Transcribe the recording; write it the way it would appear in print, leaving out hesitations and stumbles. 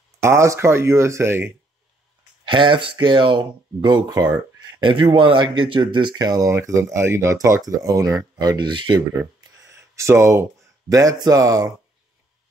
Oskart USA half scale go-kart. And if you want, I can get you a discount on it because I talked to the owner or the distributor. So that's